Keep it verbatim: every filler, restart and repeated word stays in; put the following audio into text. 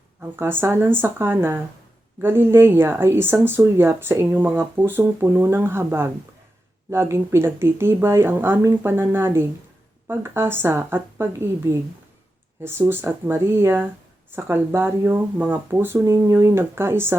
Ang kasalan sa Kana, Galilea ay isang sulyap sa inyong mga pusong puno ng habag. Laging pinagtitibay ang aming pananalig, pag-asa at pag-ibig. Jesus at Maria, sa Kalbaryo, mga puso ninyo'y nagkaisa.